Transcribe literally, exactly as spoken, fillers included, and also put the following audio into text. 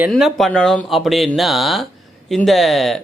என்ன பண்ணணும் அப்படின்னா, இந்த.